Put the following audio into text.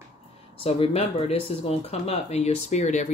So remember, this is going to come up in your spirit every